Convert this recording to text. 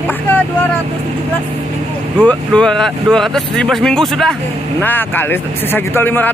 Ke 217 minggu. 217 minggu sudah. Nah, kali 1.500.000.